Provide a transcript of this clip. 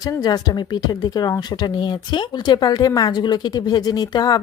Just আমি পিঠের দিকের অংশটা নিয়েছি। উল্টে পাল্টে মাছগুলো কেটে ভেজে নিতে হবে।